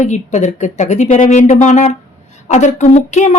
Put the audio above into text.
நிர்வகிப்பதற்கு தகுதி பெற வேண்டுமானால் அதற்கு முக்கியமான.